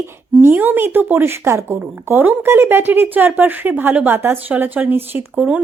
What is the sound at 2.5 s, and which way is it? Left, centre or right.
A woman's voice, right.